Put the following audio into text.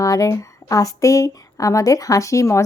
আর আসতেই আমাদের হাসি মজা।